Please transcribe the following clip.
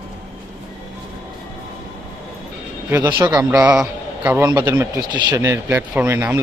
প্রিয় দর্শক, আমরা কারওয়ান বাজার মেট্রো স্টেশনের প্ল্যাটফর্মে নামলাম।